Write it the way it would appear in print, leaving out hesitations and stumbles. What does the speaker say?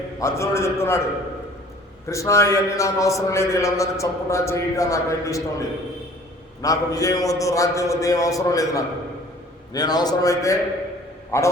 అర్జునుడు చెప్తున్నాడు, కృష్ణ ఇవన్నీ నాకు అవసరం లేదు, వీళ్ళందరినీ చంపుట చేయుట నాకు అన్ని ఇష్టం లేదు, నాకు విజయం వద్దు, రాజ్యం వద్దు, ఏం అవసరం లేదు నాకు. నేను అవసరమైతే.